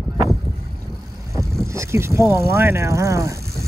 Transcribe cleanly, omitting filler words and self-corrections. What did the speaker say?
Just keeps pulling line out, huh?